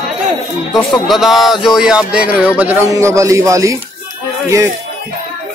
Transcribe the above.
दोस्तों गदा जो ये आप देख रहे हो बजरंग बली वाली, ये।